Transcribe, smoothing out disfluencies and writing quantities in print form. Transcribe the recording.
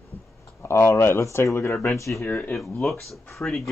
All right, let's take a look at our benchy here. It looks pretty